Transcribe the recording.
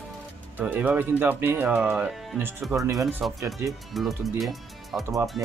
তো এভাবে কিন্তু আপনি ইনস্টল করে নেবেন সফটওয়্যারটি ব্লুটুথ দিয়ে, অথবা আপনি।